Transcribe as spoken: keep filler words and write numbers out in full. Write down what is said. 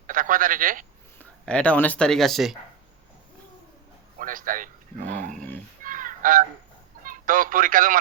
এটা কয় তারিখে? এটা উনিশ তারিখ আছে। উনিশ তারিখ। তো পরীক্ষা তো।